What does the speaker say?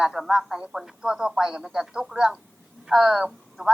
ส่วนมากในคนทั่วๆไปมันจะทุกเรื่อง เออ